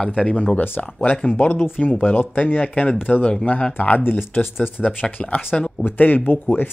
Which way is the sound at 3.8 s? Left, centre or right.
Left.